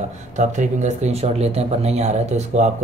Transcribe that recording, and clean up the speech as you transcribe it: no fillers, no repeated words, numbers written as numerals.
तो आप 3 finger screenshot लेते हैं पर नहीं आ रहा है, तो इसको आपको।